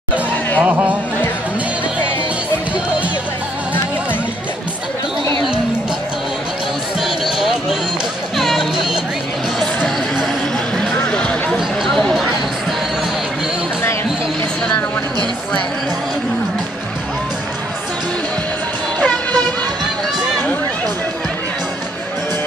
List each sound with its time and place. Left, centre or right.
0.6 s speech: centre
8.4 s music: centre
10.8 s a sound: centre
18.9 s music: centre